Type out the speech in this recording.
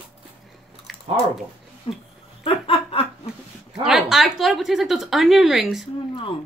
Horrible. I thought it would taste like those onion rings. No.